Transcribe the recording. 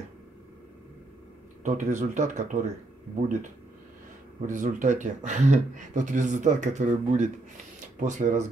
Тот результат, который будет в результате, тот результат, который будет после.